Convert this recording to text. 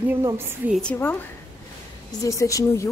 Дневном свете вам. Здесь очень уютно.